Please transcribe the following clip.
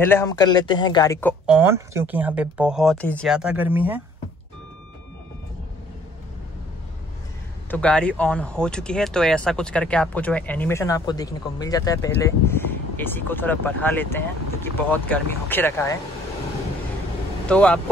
पहले हम कर लेते हैं गाड़ी को ऑन, क्योंकि यहाँ पे बहुत ही ज़्यादा गर्मी है। तो गाड़ी ऑन हो चुकी है। तो ऐसा कुछ करके आपको जो है एनिमेशन आपको देखने को मिल जाता है। पहले एसी को थोड़ा बढ़ा लेते हैं क्योंकि बहुत गर्मी होके रखा है। तो आपको